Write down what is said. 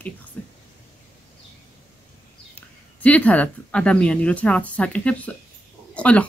საკითხზე. ძირითადად ადამიანი როცა რაღაცას აკეთებს, ყველა.